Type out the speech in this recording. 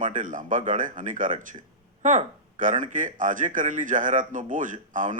માટે લાંબા ગાળે હાનિકારક છે. કારણ કે આજે કરેલી જાહેરાતનો બોજ આવનાર